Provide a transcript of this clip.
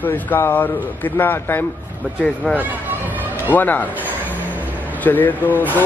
तो इसका और कितना टाइम बच्चे इसमें? 1 आवर। चलिए तो दो।